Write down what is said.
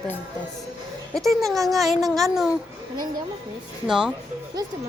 Pentes. Ito yung nangangain ng ano. Andiamo questo. No? Questo.